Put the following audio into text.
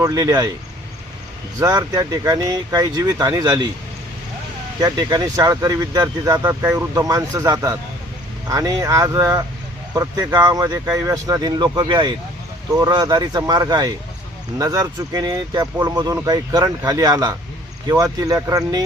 जोडलेली आहे. जर त्या ठिकाणी काही जीवितहानी झाली, त्या ठिकाणी शाळकरी विद्यार्थी जातात, काही वृद्ध माणसं जातात आणि आज प्रत्येक गावामध्ये काही व्यसनाधीन लोक बी आहेत. तो रहदारीचा मार्ग आहे. नजर चुकीने त्या पोलमधून काही करंट खाली आला किंवा ती लेकरांनी.